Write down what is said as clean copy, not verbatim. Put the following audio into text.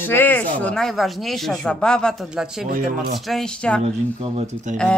Krzysiu, najważniejsza Krzysiu, zabawa to dla ciebie te moc szczęścia. Urodzinkowe tutaj.